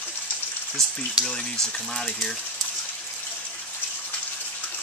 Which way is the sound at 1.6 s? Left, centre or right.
Centre.